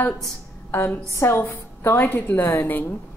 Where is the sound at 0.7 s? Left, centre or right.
Left.